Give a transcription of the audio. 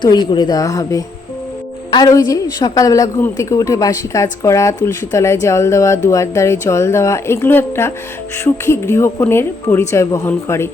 তৈরি করে দেওয়া হবে। আর ওই যে সকালবেলা ঘুম থেকে উঠে বাসি কাজ করা, তুলসীতলায় জল দেওয়া, দুয়ার দ্বারে জল দেওয়া, এগুলো একটা সুখী গৃহকোণের পরিচয় বহন করে।